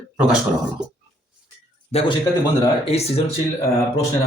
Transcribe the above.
প্রকাশ করা হলো। দেখো শিক্ষার্থী বন্ধুরা, এই সৃজনশীল প্রশ্নের।